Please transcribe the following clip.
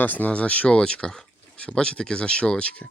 У нас на защёлочках. Все, бачите, такі защёлочки.